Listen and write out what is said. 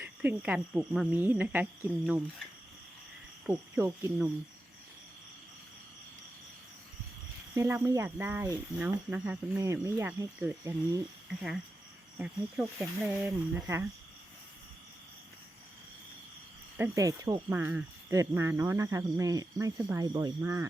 ถึงการปลุกมามีนะคะ กินนม ปลุกโชคกินนม แม่รักไม่อยากได้เนาะนะคะ คุณแม่ไม่อยากให้เกิดอย่างนี้นะคะ อยากให้โชคแข็งแรงนะคะ ตั้งแต่โชคมาเกิดมาเนาะนะคะ คุณแม่ไม่สบายบ่อยมาก